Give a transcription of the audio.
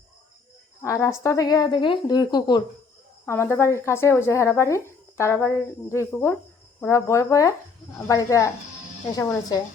আর রাস্তা থেকে দেখি দুই কুকুর, আমাদের বাড়ির কাছে ওই যে হেরা বাড়ি, তারা বাড়ির দুই কুকুর, ওরা ভয়ে ভয়ে বাড়িতে এসে পড়েছে।